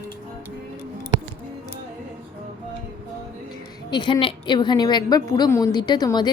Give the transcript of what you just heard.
এখানে একবার পুরো মন্দিরটা তোমাদের।